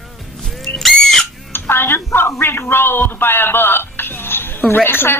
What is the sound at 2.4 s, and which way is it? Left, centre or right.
A man's voice, left.